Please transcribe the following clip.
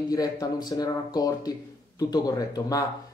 In diretta non se ne erano accorti, tutto corretto, ma